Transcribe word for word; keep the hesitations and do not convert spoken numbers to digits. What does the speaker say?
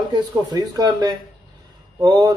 के इसको फ्रीज़ कर लें और।